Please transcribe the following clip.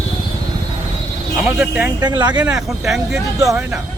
আমাদের tank tank লাগে না, এখন ট্যাঙ্ক দিয়ে যুদ্ধ হয় না।